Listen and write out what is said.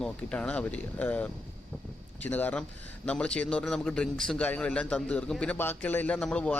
നോക്കിയിട്ടാണ് അവർ ചെയ്യുന്നത്. കാരണം നമ്മൾ ചെയ്യുന്ന പറഞ്ഞാൽ നമുക്ക് ഡ്രിങ്ക്സും കാര്യങ്ങളെല്ലാം തന്നു തീർക്കും. പിന്നെ ബാക്കിയുള്ള എല്ലാം നമ്മൾ.